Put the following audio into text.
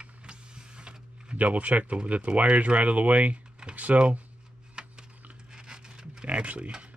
Double check that the wires are out of the way, like so. Actually,